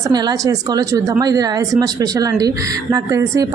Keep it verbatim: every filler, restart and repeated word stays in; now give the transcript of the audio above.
ఎలా చేసుకోవాలో చూద్దామా. ఇది రాయలసీమ స్పెషల్ అండి. నాకు తెలిసి.